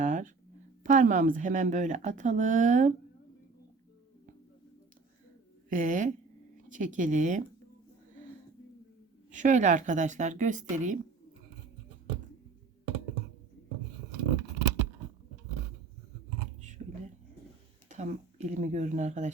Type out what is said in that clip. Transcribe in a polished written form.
Parmağımızı hemen böyle atalım ve çekelim. Şöyle arkadaşlar göstereyim. Şöyle tam elimi görün arkadaşlar.